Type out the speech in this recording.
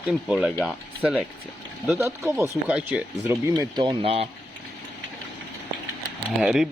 Tym polega selekcja. Dodatkowo, słuchajcie, zrobimy to na ryb.